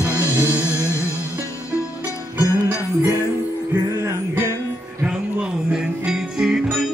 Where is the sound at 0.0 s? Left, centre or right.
Left.